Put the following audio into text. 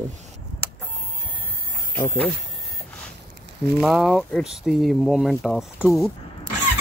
Okay, now it's the moment of truth.